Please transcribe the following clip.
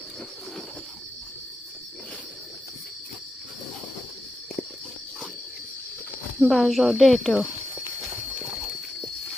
Npaj zoj dej rau.